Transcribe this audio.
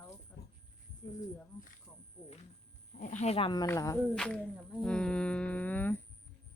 วกับสีเหลืองของปู่นะ ให้รำมันเหรอ เออแดงอะไม่ อืม